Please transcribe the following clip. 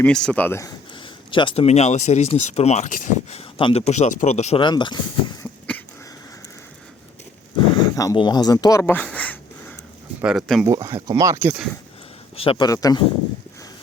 Місце та, де часто мінялися різні супермаркети. Там, де почалась продаж оренда. Там був магазин "Торба", перед тим був "Екомаркет", ще перед тим.